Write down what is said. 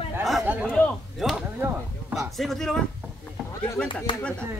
Dale, yo. ¿Yo? Va. 5 tiros, va. ¿Quién cuenta? ¿Quién cuenta?